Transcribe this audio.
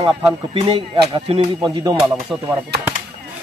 Aphan kopine kachiningri ponji do ma labangso atovar aputhak?